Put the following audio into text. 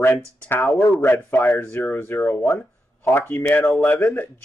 Brent Tower, Redfire 001, Hockey Man 11,